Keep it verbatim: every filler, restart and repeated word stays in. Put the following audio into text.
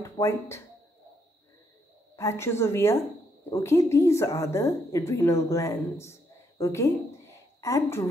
White patches over here. Okay, these are the adrenal glands. Okay,